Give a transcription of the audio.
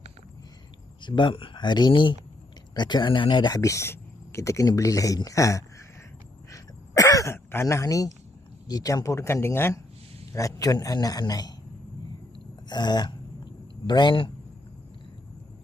Sebab hari ni racun anak-anak dah habis. Kita kena beli lain. Ha. Tanah ni dicampurkan dengan racun anak-anak. Brand.